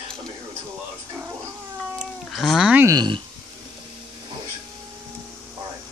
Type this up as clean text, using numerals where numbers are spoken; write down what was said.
I'm a hero to a lot of people. Hi. Of course. All right.